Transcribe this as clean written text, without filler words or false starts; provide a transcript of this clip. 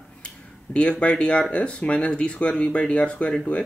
Df by dr is minus d square v by dr square into x.